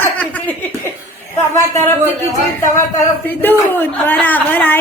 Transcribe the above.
ખીચડી તમારા તરફથી, ખીચડી તમારા તરફથી. દૂધ, બરાબર.